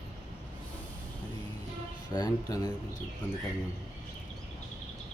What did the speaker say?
అది ప్యాంట్ అనేది కొంచెం ఇబ్బందికరంగా ఉంది.